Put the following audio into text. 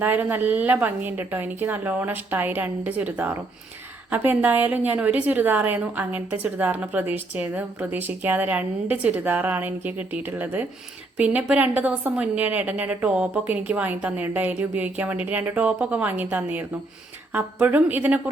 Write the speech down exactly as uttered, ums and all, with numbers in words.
എന്തായാലും നല്ല ഭംഗിയുണ്ട് കേട്ടോ. എനിക്ക് നല്ലോണം ഇഷ്ടമായി രണ്ട് ചുരിദാറും. അപ്പോൾ എന്തായാലും ഞാൻ ഒരു ചുരിദാറായിരുന്നു അങ്ങനത്തെ ചുരിദാറിന് പ്രതീക്ഷിച്ചത്. പ്രതീക്ഷിക്കാതെ രണ്ട് ചുരിദാറാണ് എനിക്ക് കിട്ടിയിട്ടുള്ളത്. പിന്നെ ഇപ്പോൾ രണ്ട് ദിവസം മുന്നെയാണ് ഏട്ടൻ രണ്ട് ടോപ്പൊക്കെ എനിക്ക് വാങ്ങി തന്നിരുന്നു. ഡെയിലി ഉപയോഗിക്കാൻ വേണ്ടിയിട്ട് രണ്ട് ടോപ്പൊക്കെ വാങ്ങി തന്നിരുന്നു. അപ്പോഴും ഇതിനെക്കുറിച്ച്.